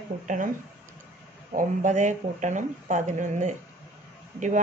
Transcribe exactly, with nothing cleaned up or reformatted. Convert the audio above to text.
കൂട്ടണം ഒമ്പത് കൂട്ടണം പതിനൊന്ന്.